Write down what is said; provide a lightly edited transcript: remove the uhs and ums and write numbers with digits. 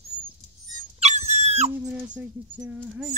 いい紫ちゃん、はい。